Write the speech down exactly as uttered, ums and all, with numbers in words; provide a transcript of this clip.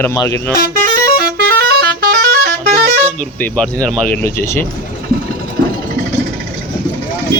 మార్కెట్లో పండ్లు మొత్తం దొరుకుతాయి బాటసింగారం మార్కెట్లో వచ్చేసి.